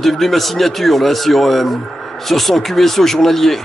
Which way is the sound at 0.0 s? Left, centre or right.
Centre.